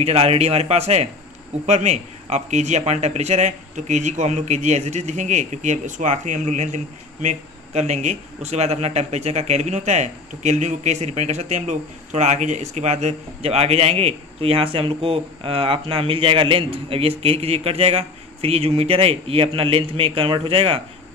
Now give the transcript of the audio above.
Metre already हमारे पास है ऊपर में। अब केजी अपान टेम्परेचर है तो केजी को हम लोग KG as it is लिखेंगे, क्योंकि अब इसको आखिरी हम लोग लेंथ में कर लेंगे। उसके बाद अपना टेम्परेचर का केल्विन होता है, तो केल्विन को कैसे रिप्रेजेंट कर सकते हैं हम लोग। थोड़ा आगे इसके बाद जब आगे जाएंगे तो यहाँ से हम लोग को अपना मिल जाएगा लेंथ। अब ये केजी कट जाएगा, फिर ये जो मीटर है ये अपना लेंथ में कन्वर्ट हो जाएगा।